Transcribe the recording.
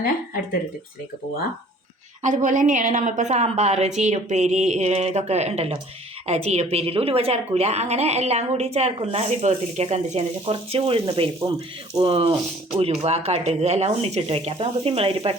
അങ്ങനെ അടുത്തൊരു ടിപ്സിലേക്ക് പോവാം. അതുപോലെ തന്നെയാണ് നമ്മളിപ്പോൾ സാമ്പാർ, ചീരപ്പേരി ഇതൊക്കെ ഉണ്ടല്ലോ. ചീരപ്പേരിയിൽ ഉലുവ ചേർക്കൂല. അങ്ങനെ എല്ലാം കൂടി ചേർക്കുന്ന വിഭവത്തിലേക്കൊക്കെ എന്താ ചെയ്യുന്നത് വെച്ചാൽ കുറച്ച് ഉഴുന്ന് പരിപ്പും ഉലുവ, കടുക് എല്ലാം ഒന്നിച്ചിട്ട് വയ്ക്കാം. അപ്പോൾ നമുക്ക് സിമ്പിളായിട്ട് പെട്ടെന്ന്.